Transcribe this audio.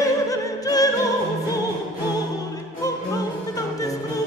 Geloso core, con tanti tanti.